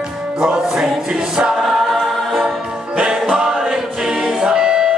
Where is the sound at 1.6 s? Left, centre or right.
Centre.